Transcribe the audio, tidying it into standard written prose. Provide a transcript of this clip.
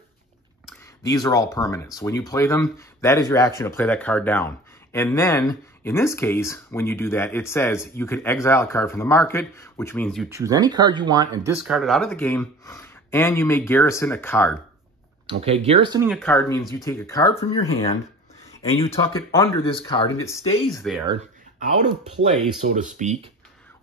These are all permanent. So when you play them, that is your action to play that card down. And then, in this case, when you do that, it says you can exile a card from the market, which means you choose any card you want and discard it out of the game, and you may garrison a card. Okay, garrisoning a card means you take a card from your hand and you tuck it under this card, and it stays there, out of play, so to speak,